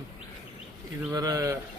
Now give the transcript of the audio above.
இதுவரை.